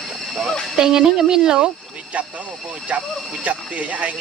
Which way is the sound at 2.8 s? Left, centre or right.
Right.